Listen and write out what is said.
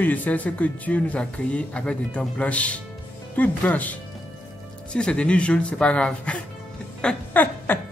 Je sais, c'est que Dieu nous a créés avec des dents blanches. Toutes blanches. Si c'est devenu jaune, c'est pas grave.